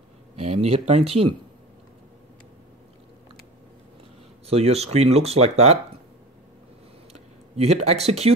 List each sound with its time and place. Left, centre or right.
0.4 s speech: right
4.5 s speech: right
7.1 s a sound: right